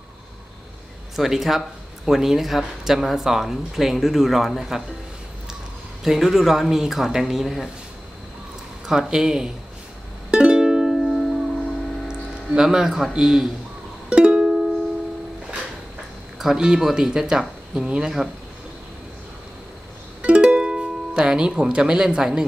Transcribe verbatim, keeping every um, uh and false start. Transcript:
สวัสดีครับ วันนี้นะครับจะมาสอนเพลงฤดูร้อนนะครับ เพลงฤดูร้อนมีคอร์ดดังนี้นะฮะ คอร์ด A แล้วมาคอร์ด E คอร์ด E ปกติจะจับอย่างนี้นะครับ แต่อันนี้ผมจะไม่เล่นสายหนึ่ง